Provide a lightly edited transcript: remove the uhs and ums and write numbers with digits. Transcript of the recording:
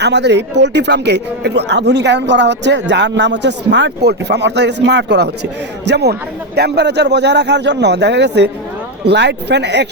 আমাদের এই পোলট্রি ফার্মকে একটু আধুনিকায়ন করা হচ্ছে, যার নাম হচ্ছে smart poultry farm, অর্থাৎ স্মার্ট করা হচ্ছে। যেমন টেম্পারেচার বজায় রাখার জন্য দেখা গেছে লাইট ফ্যান।